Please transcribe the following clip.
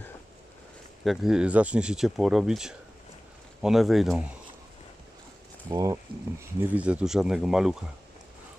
Jak zacznie się ciepło robić, one wyjdą. Bo nie widzę tu żadnego malucha.